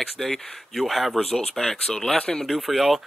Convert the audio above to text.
Next day, you'll have results back. So the last thing I'm gonna do for y'all.